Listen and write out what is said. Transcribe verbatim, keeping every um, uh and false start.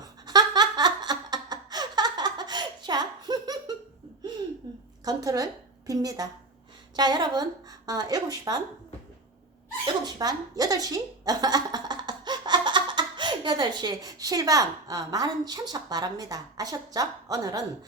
자, 건투를 빕니다. 자, 여러분, 어, 일곱 시 반, 일곱 시 반, 여덟 시? 여덟 시 실방 어, 많은 참석 바랍니다. 아셨죠? 오늘은.